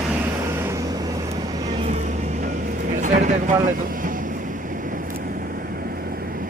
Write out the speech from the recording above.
ఇటు సైడ్ దిగబడలేదు.